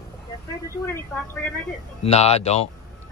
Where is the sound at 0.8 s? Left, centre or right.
Centre.